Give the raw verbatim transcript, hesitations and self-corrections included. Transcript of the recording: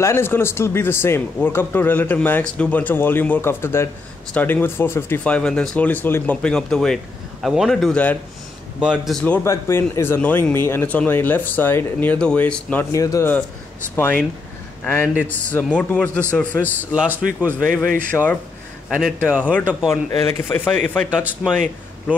Plan is gonna still be the same. Work up to relative max, do a bunch of volume work after that, starting with four fifty-five and then slowly, slowly bumping up the weight. I wanna do that, but this lower back pain is annoying me, and it's on my left side near the waist, not near the spine, and it's uh, more towards the surface. Last week was very, very sharp, and it uh, hurt upon, uh, like if, if I if I touched my lower